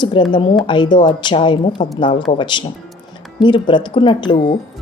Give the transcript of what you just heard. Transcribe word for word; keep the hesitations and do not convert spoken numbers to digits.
గ్రంథము ఐదో అధ్యాయము పద్నాలుగో వచనం. మీరు బ్రతుకున్నట్లు.